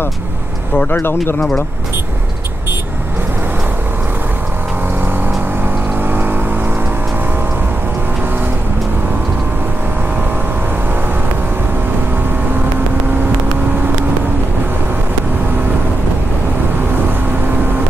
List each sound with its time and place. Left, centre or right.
0.7 s speech: left
6.0 s vehicle: right